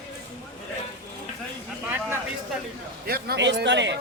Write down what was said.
45.